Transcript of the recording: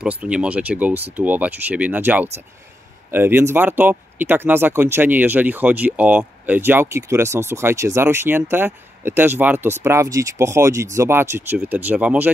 Prostu nie możecie go usytuować u siebie na działce. Więc warto. I tak na zakończenie, jeżeli chodzi o działki, które są, słuchajcie, zarośnięte, też warto sprawdzić, pochodzić, zobaczyć, czy wy te drzewa możecie.